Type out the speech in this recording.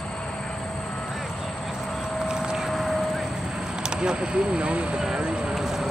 You know, if we'd have known that the batteries were.